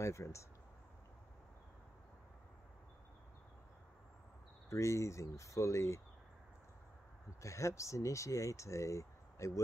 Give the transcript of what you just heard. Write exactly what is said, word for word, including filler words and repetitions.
Vibrant. Breathing fully, and perhaps initiate a, a